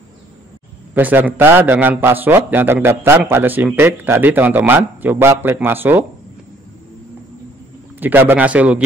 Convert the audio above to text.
Beserta dengan password yang terdaftar pada SIMPIK tadi teman-teman. Coba klik masuk. Jika berhasil login.